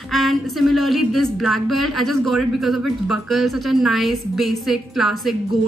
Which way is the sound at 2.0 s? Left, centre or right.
Centre.